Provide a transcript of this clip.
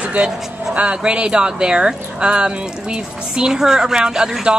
A good grade A dog there. We've seen her around other dogs.